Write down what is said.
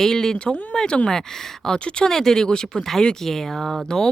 에일린 정말 정말 추천해드리고 싶은 다육이에요. 너무.